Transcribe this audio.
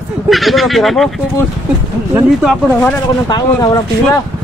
Ano ang pera mo? Nandito ako, naghanap ako ng tao na walang pera.